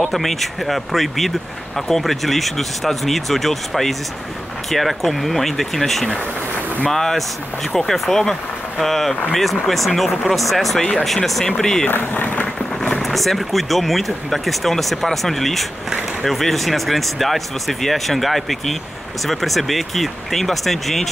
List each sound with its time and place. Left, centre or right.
0.0 s speech: centre
11.4 s speech: centre
11.9 s speech: left
13.0 s speech: centre